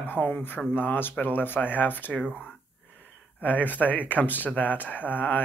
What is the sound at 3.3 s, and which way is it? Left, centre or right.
Speech, left.